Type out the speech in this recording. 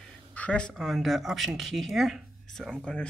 Press on the option key here. So I'm going to